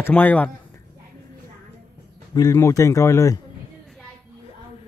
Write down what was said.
ថ្មីបាទ វិលមកចេញក្រោយเลย។